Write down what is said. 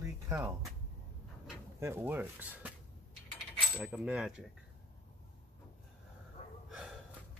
Holy cow. It works like a magic.